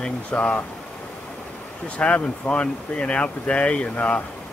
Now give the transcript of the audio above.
Things, just having fun being out today, and